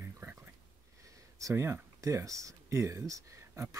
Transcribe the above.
Correctly. So yeah, this is a